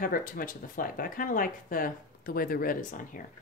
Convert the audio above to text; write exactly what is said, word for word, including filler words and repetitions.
Cover up too much of the flag, but I kind of like the, the way the red is on here.